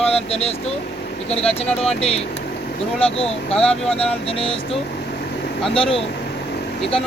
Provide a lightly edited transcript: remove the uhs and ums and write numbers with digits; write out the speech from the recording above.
తెలియజేస్తూ, ఇక్కడికి వచ్చినటువంటి గురువులకు పాదాభివందనాలు తెలియజేస్తూ, అందరూ ఇక.